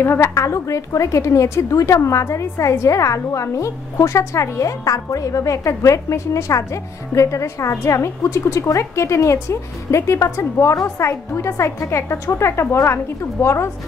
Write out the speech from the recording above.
এভাবে আলু গ্রেট করে কেটে নিয়েছি। দুইটা মাঝারি সাইজের আলু আমি খোসা ছাড়িয়ে তারপরে এভাবে একটা গ্রেট মেশিনের সাহায্যে, গ্রেটারের সাহায্যে আমি কুচি কুচি করে কেটে নিয়েছি। দেখতেই পাচ্ছেন বড় সাইড, দুইটা সাইড থাকে, একটা ছোট একটা বড়। আমি কিন্তু বড়